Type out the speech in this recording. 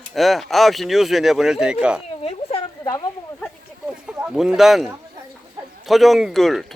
예, 9시 뉴스에 내보낼 테니까. 외국 사람도 나만 보면 사진 찍고. 문단 토종귤.